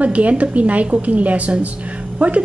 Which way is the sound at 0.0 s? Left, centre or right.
Right.